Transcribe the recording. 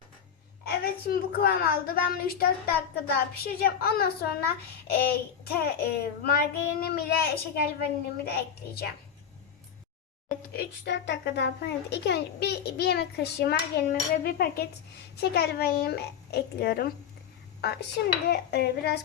Evet, şimdi bu kıvam aldı. Ben bunu 3-4 dakika daha pişireceğim. Ondan sonra margarinim ile şekerli vanilyamı da ekleyeceğim. Evet, 3-4 dakika daha panelde. İlk önce bir yemek kaşığı margarinimi ve bir paket şekerli vanilyamı ekliyorum. Şimdi biraz